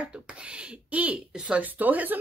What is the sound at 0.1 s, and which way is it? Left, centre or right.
Speech, right.